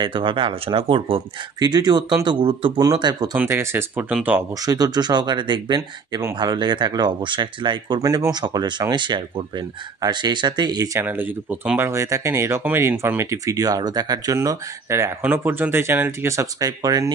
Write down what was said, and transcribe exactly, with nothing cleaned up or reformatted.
বিস্তারিতভাবে আলোচনা করব। ভিডিওটি অত্যন্ত গুরুত্বপূর্ণ, তাই প্রথম থেকে শেষ পর্যন্ত অবশ্যই ধৈর্য সহকারে দেখবেন এবং ভালো লেগে থাকলে অবশ্যই একটি লাইক করবেন এবং সকলের সঙ্গে শেয়ার করবেন। আর সেই সাথে এই চ্যানেলে যদি প্রথমবার হয়ে থাকেন, এই রকমের ইনফরমেটিভ ভিডিও আরও দেখার জন্য যারা এখনও পর্যন্ত এই চ্যানেলটিকে সাবস্ক্রাইব করেননি।